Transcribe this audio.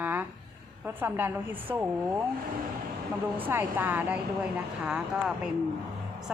ลดความดันโลหิตสูง บำรุงสายตาได้ด้วยนะคะ ก็เป็น